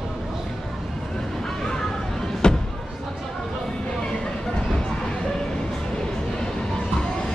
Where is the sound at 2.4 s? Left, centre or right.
Left.